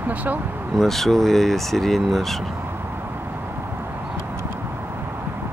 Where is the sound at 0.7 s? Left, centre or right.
Centre.